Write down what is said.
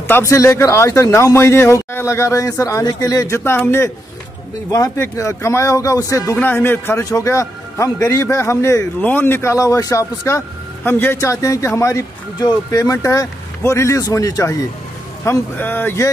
तब से लेकर आज तक 9 महीने हो गए लगा रहे हैं सर आने के लिए। जितना हमने वहाँ पे कमाया होगा उससे दुगना हमें खर्च हो गया। हम गरीब है, हमने लोन निकाला हुआ है शॉप्स का। हम ये चाहते हैं कि हमारी जो पेमेंट है वो रिलीज़ होनी चाहिए। हम ये।